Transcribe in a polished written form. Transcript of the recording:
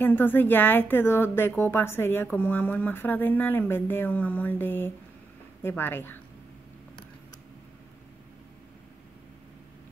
Entonces ya este 2 de copas sería como un amor más fraternal en vez de un amor de pareja.